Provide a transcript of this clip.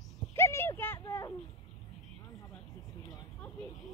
Can you get them? And have access to the line.